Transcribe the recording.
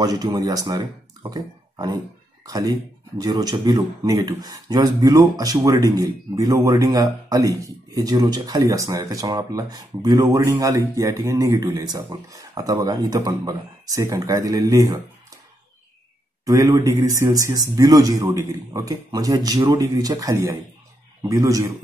पॉझिटिव्हमध्ये असणार आहे. ओके, आणि खाली झिरोच्या बिलो निगेटिव्ह. ज्यावेळेस बिलो अशी वर्डिंग येईल, बिलो वर्डिंग आली की हे झिरोच्या खाली असणार आहे, त्याच्यामुळे आपल्याला बिलो वर्डिंग आली की या ठिकाणी निगेटिव्ह लिहायचं आपण. आता बघा, इथं पण बघा, सेकंड काय दिले? Leh 12 degree Celsius below 0 degree. Okay, म्हणजे या 0 डिग्रीच्या खाली आहे, बिलो झिरो.